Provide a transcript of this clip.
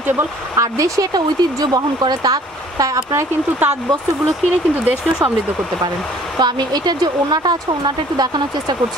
আর দেশে একটা ঐতিহ্য বহন করে তাঁত, তাই আপনারা কিন্তু তাঁত বস্ত্রগুলো কিনে কিন্তু দেশকেও সমৃদ্ধ করতে পারেন। তো আমি এটার যে ওড়নাটা আছে ওড়নাটা একটু দেখানোর চেষ্টা করছি।